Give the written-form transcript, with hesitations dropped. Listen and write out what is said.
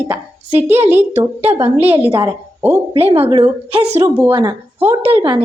ಸಿಟಿಯಲ್ಲಿ ದೊಡ್ಡ ಬಂಗ್ಲೆಯಲ್ಲಿದ್ದಾರೆ. ಒಬ್ಳೆ ಮಗಳು, ಹೆಸರು ಭುವನ, ಹೋಟೆಲ್.